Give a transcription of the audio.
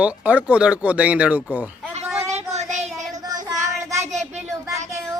અડકો દડકો દહીં દડુકો. અડકો દડકો દહીં દડકો, શ્રાવણ ગાજે પીલું પાકે.